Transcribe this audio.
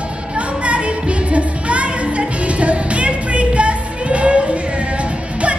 Nobody beats us, fry us and eat us in fricassee.